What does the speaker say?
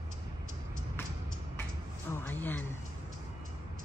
Oh, ayan.